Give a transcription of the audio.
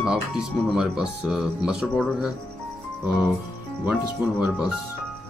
Half tea spoon हमारे पास mustard powder है और 1 टीस्पून हमारे पास।